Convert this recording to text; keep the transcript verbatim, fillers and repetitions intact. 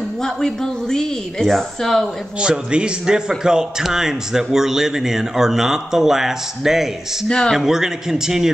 What we believe. It's Yeah. so important. So these difficult times that we're living in are not the last days. No. And we're gonna continue.